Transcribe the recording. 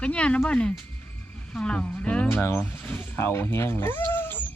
ก็แย่นะบ่เนี่ย ข้างหลังเด้อ ข้างหลังวะ เฒ่าแฮงแล้ว